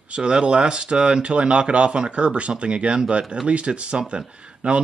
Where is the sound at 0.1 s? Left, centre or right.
Right.